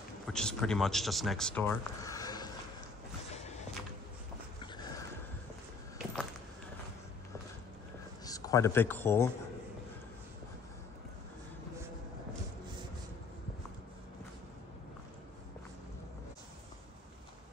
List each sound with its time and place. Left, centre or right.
0.3 s speech: centre
4.6 s a sound: centre
8.3 s a man's voice: centre